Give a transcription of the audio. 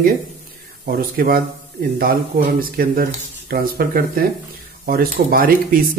और उसके बाद इन दाल को हम इसके अंदर ट्रांसफ़र करते हैं और इसको बारीक पीसना।